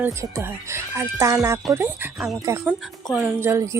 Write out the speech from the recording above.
খেতে হয়। আর তা না করে আমাকে এখন গরম জল।